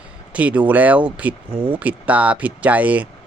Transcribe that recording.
ที่ดูแล้วผิดหูผิดตาผิดใจ